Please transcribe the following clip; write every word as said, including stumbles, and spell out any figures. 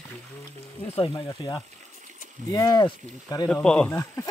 Ni soi mai ka sia. Yes, kare na.